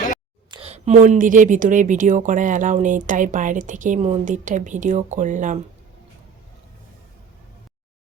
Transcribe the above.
মন্দিরের ভিতরে ভিডিও করা অ্যালাউ নেই, তাই বাইরে থেকেই মন্দিরটা ভিডিও করলাম।